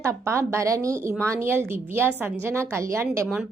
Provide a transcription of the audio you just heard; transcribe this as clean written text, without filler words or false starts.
తప్ప భరణి, ఇమానియల్, దివ్య, సంజన, కళ్యాణ్, డెమోన్.